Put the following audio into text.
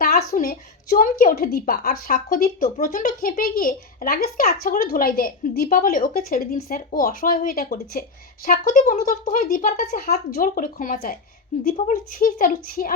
তা শুনে চমকে ওঠে দীপা, আর সাক্ষ্যদীপ তো প্রচণ্ড খেপে গিয়ে রাগেশকে আচ্ছা করে ধোলাই দেয়। দীপা বলে, ওকে ছেড়ে দিন স্যার, ও অসহায় হয়ে এটা করেছে। সাক্ষ্যদীপ অনুতপ্ত হয়ে দীপার কাছে হাত জোড় করে ক্ষমা চায়। দীপা বলে, ছি চারু ছি।